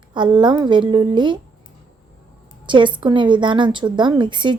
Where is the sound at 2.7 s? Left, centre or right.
Centre.